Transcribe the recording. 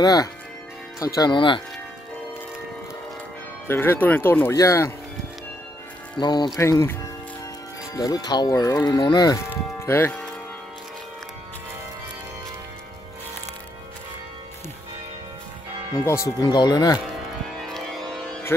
Nè, thằng cha nó nè.这个是多人多诺样，nó pin là lúc tower nó nè, ok. Nó có sự更高了呢。